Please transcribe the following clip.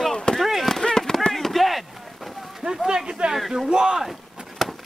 3, 3, 3, dead. 10 seconds after, 1.